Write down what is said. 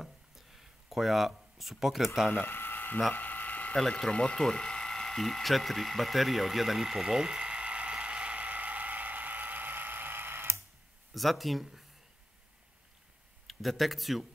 koja su pokretana na elektromotor i 4 baterije od 1,5 volt. Zatim detekciju.